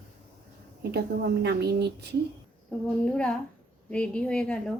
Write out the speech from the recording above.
এটাকেও আমি নামিয়ে নিচ্ছি। তো বন্ধুরা, রেডি হয়ে গেল।